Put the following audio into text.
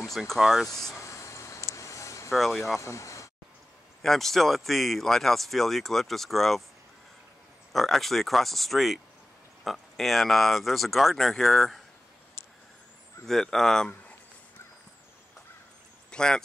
And cars fairly often. Yeah, I'm still at the Lighthouse Field Eucalyptus Grove, or actually across the street, and there's a gardener here that plants.